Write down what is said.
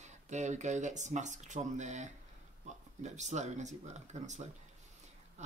There we go, that's Maskatron there. Well, you know, Sloane, as it were, Colonel Sloane.